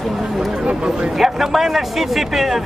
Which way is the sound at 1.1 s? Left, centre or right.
Centre.